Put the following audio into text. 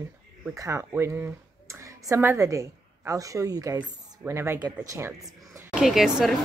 We can't when some other day. I'll show you guys whenever I get the chance. Okay guys, sorry.